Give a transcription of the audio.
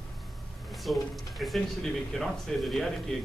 So essentially we cannot say the reality.